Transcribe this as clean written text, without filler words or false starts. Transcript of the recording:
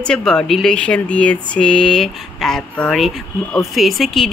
Body lotion দিয়েছে, তারপরে ফেসে কি।